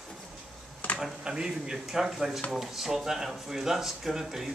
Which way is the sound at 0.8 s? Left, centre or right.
Left.